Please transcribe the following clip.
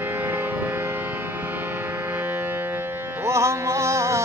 او ہما۔